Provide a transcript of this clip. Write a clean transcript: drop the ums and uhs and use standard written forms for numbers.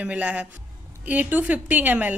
मिला है। ये 250 ml।